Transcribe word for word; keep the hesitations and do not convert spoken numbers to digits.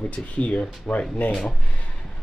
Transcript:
To here right now.